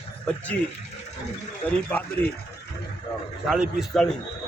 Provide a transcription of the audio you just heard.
25, 30, 35, 40, 45.